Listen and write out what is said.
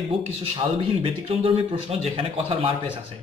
দেখব কিছু সালবিহীন ব্যতিক্রমধর্মী প্রশ্ন যেখানে কথার মারপ্যাচ আছে।